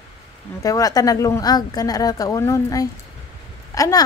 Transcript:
Kay wala ta naglungag kana ra kaunon ay. Ana.